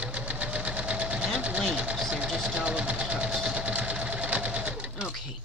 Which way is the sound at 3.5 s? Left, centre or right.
Right.